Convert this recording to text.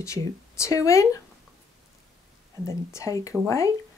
Substitute 2 in and then take away.